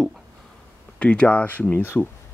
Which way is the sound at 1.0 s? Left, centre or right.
Centre.